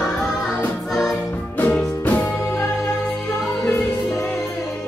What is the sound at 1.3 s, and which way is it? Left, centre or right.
Music, left.